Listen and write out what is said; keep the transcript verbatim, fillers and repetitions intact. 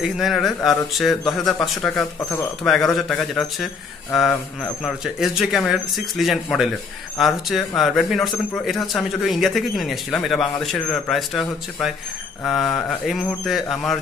X nine আর আর হচ্ছে দশ হাজার পাঁচশো টাকা অথবা অথবা এগারো হাজার টাকা, যেটা হচ্ছে আপনার হচ্ছে এস জে ক্যামের সিক্স লিজেন্ড মডেলের। আর হচ্ছে Redmi note seven pro, এটা হচ্ছে আমি যদি ইন্ডিয়া থেকে কিনে নিয়ে এসেছিলাম। এটা বাংলাদেশের প্রাইসটা হচ্ছে প্রায় এই মুহূর্তে আমার।